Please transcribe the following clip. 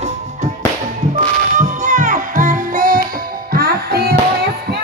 Nyatane ati wis.